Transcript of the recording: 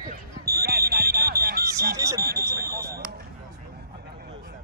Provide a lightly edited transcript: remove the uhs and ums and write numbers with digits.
CJ said.